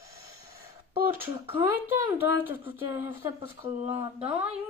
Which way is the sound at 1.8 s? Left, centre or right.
Centre.